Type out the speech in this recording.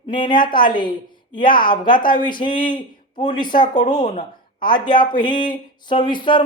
नेण्यात आले. या अपघाताविषयी पोलिसांकडून अद्यापही सविस्तर.